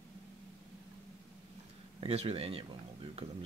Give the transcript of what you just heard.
I guess really any of them will do, because I'm